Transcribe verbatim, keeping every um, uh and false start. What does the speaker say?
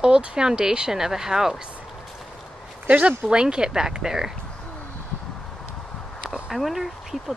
Old foundation of a house. There's a blanket back there. I wonder if people